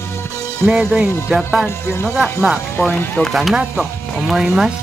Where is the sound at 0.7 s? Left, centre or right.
Centre.